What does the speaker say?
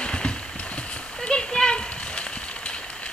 Go get it down.